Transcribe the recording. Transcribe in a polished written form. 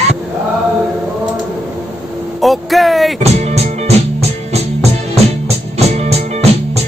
Ok.